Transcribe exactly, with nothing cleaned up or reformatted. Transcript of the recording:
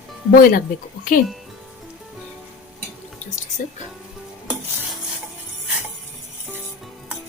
Boil ಆಗಬೇಕು. Okay, just sec.